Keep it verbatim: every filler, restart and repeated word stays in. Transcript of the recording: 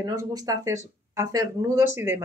No os gusta hacer, hacer nudos y demás.